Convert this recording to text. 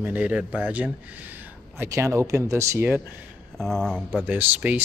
Illuminated badging. I can't open this yet, but there's space.